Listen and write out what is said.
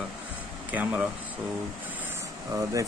camera. So the